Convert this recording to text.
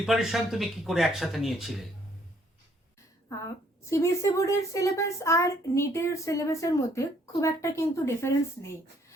Preparation তুমি কি করে একসাথে নিয়েছিলে? সিবিএসই বোর্ডের সিলেবাস আর নিটের সিলেবাসের মধ্যে খুব একটা কিন্তু ডিফারেন্স নেই।